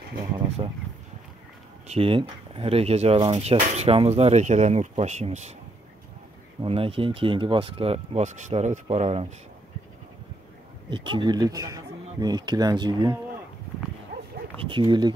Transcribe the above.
Xudo xohlasa. Keyin reka joylarni kesib chiqamizda, rekalarni urib boshlaymiz. Undan keyin keyingi bosqichlarga o'tib boraveramiz. 2 kunlik, bugun ikkilanchi kun. 2 kunlik.